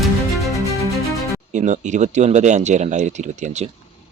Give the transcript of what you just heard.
ഇന്ന് 29/5/2025.